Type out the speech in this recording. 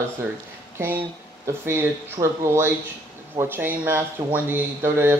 Series. Kane defeated Triple H for chain match to win the WWF.